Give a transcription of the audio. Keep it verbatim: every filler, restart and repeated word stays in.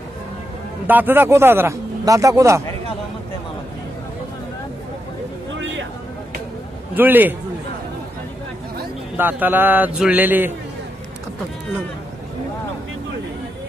दात दाखवता जरा, दात दाखवता. जुळली, दाताला जुळलेली.